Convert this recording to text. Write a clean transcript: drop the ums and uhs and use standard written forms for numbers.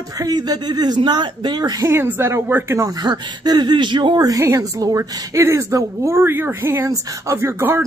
Pray that it is not their hands that are working on her, that it is your hands, Lord. It is the warrior hands of your guardian.